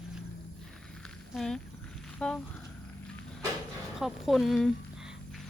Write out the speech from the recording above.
นะ ก็ ขอบคุณ